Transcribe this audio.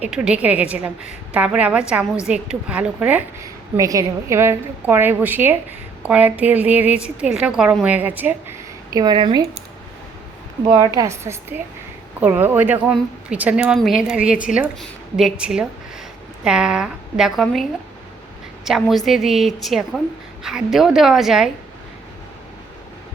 একটু ঢেকে রেখেছিলাম। তারপরে আবার চামচ দিয়ে একটু ভালো করে মেখে নেব। এবার কড়াই বসিয়ে কড়াই তেল দিয়ে দিয়েছি, তেলটা গরম হয়ে গেছে। এবার আমি বড়াটা আস্তে আস্তে করবো। ওই দেখো পিছনে আমার মেয়ে দাঁড়িয়েছিল, দেখছিল। তা দেখো আমি চামচ দিয়ে দিয়ে দিচ্ছি এখন, হাত দিয়েও দেওয়া যায়।